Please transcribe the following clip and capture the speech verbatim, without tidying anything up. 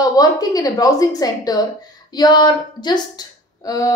Working in a browsing center, you are just.